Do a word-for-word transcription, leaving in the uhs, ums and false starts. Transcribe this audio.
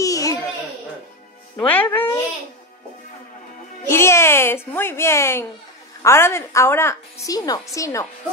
Nueve. Y diez. Muy bien. Ahora, de- ahora, sí, no, sí, no.